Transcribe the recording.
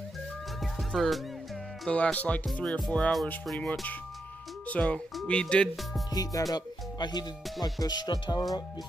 For the last like 3 or 4 hours pretty much. So we did heat that up. I heated like the strut tower up.